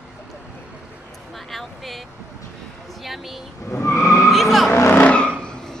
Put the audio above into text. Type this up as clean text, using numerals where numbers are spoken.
My outfit is yummy. Lisa!